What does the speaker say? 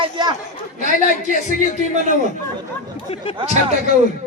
नाही नाही, केस घेतोय म्हणावं छटाकावर.